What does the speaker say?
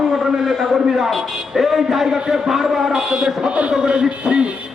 সংগঠনের নেতাকর্মীরা এই জায়গাকে বারবার আপনাদের সতর্ক করে দিচ্ছি।